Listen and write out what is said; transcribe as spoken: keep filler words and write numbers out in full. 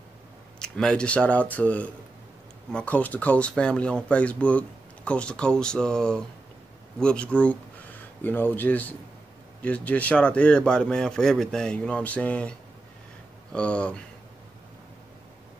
Major shout out to my Coast to Coast family on Facebook, Coast to Coast uh, Whips group. You know, just, just, just shout out to everybody, man, for everything. You know what I'm saying? Uh,